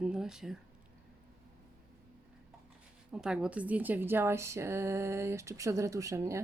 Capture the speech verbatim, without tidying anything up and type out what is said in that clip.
Nosie. No tak, bo te zdjęcia widziałaś e, jeszcze przed retuszem, nie?